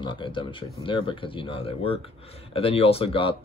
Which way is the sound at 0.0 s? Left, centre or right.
Centre.